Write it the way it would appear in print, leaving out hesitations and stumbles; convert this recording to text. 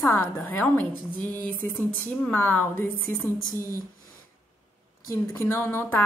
Realmente, de se sentir mal, de se sentir que não tá.